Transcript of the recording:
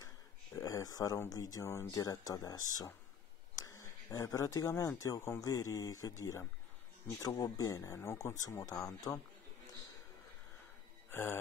E farò un video in diretta adesso. Praticamente io con Very, che dire, mi trovo bene, non consumo tanto.